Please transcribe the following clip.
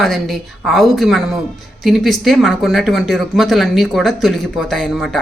కాదండి, ఆవుకి మనము తినిపిస్తే మనకున్నటువంటి రుగ్మతలన్నీ కూడా తొలగిపోతాయి అన్నమాట.